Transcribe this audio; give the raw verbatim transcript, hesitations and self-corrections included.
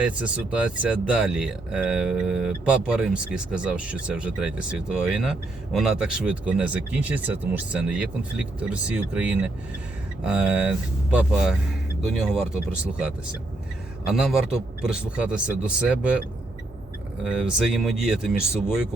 Ситуація далі. Е, Папа Римський сказав, що це вже третя світова війна. Вона так швидко не закінчиться, тому що це не є конфлікт Росії і України. Е, Папа, до нього варто прислухатися. А нам варто прислухатися до себе, е, взаємодіяти між собою.